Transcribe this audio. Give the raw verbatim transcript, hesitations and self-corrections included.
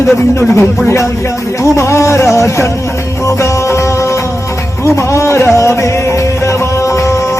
കവിഞ്ഞൊഴുകും പുഴയായി. കുമാര Shanmukha, കുമാര വേലവാ.